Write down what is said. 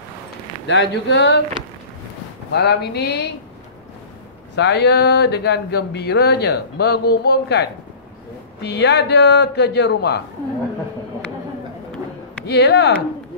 Dan juga malam ini saya dengan gembiranya mengumumkan tiada kerja rumah. Yelah.